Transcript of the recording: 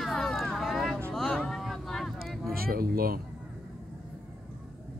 ما شاء الله.